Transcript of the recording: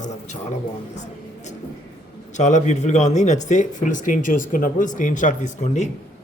చాలా బాగుంది అసలు. చాలా బ్యూటిఫుల్గా ఉంది. నచ్చితే ఫుల్ స్క్రీన్ చూసుకున్నప్పుడు స్క్రీన్ షాట్ తీసుకోండి.